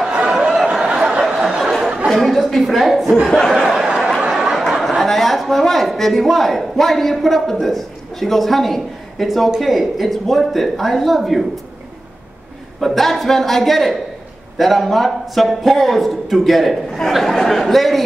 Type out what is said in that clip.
Can we just be friends? And I ask my wife, baby, why? Why do you put up with this? She goes, honey, it's okay. It's worth it. I love you. But that's when I get it, that I'm not supposed to get it. Ladies,